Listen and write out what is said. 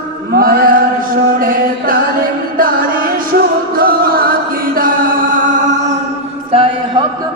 মায়ার সুরে তালিম তারি শুদ্ধ আকীদা, তাই হক।